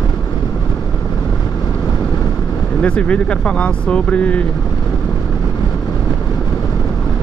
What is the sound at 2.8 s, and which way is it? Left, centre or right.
Speech, centre.